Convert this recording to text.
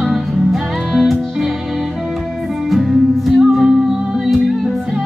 One that chance to all you.